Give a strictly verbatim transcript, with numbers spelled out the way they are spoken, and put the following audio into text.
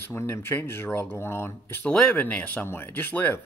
When them changes are all going on, is to live in there somewhere. Just live.